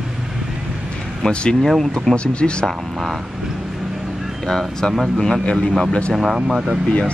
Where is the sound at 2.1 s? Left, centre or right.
Left.